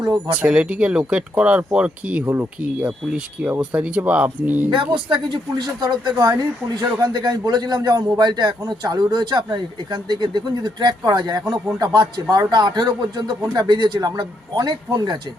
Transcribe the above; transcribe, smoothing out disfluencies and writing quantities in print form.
ঘটায়। ছেলেটিকে লোকেট করার পর কি হলো, কি পুলিশ কি ব্যবস্থা দিচ্ছে বা আপনি? ব্যবস্থা কিছু পুলিশের তরফ থেকে হয়নি। পুলিশের ওখান থেকে আমি বলেছিলাম যে আমার মোবাইলটা এখনও চালু রয়েছে, আপনার এখান থেকে দেখুন যদি ট্র্যাক করা যায়। এখনও ফোনটা বাজছে, 12টা 18 পর্যন্ত ফোনটা বেজেছিল, আমরা অনেক ফোন গেছে।